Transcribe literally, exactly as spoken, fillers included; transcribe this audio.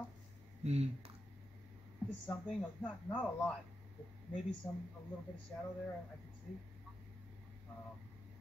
Mm. Just something, not not a lot, but maybe some a little bit of shadow there I, I could see. Um,